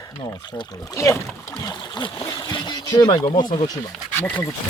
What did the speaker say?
No, spoko. Trzymaj go, mocno go trzymaj. Mocno go trzymaj.